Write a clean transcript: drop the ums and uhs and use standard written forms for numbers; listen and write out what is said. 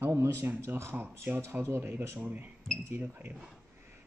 然后我们选择好需要操作的一个手柄，点击就可以了。